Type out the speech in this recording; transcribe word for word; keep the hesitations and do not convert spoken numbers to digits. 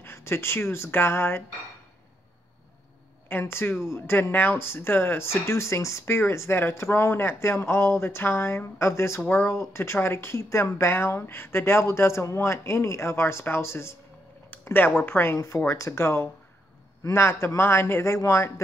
to choose God and to denounce the seducing spirits that are thrown at them all the time of this world to try to keep them bound. The devil doesn't want any of our spouses that we're praying for to go. Not the mind. They want